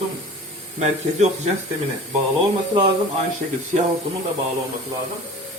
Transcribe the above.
Merkezi oksijen sistemine bağlı olması lazım. Aynı şekilde siyah hortumun da bağlı olması lazım.